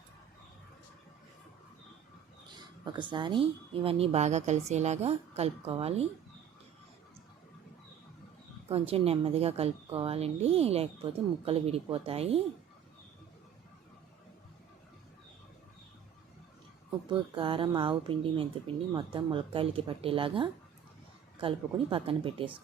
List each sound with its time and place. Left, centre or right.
2.6 s a woman's voice: centre
8.7 s a woman's voice: right
17.1 s a woman's voice: centre